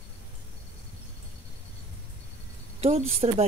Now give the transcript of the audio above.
Todos trabalhavam.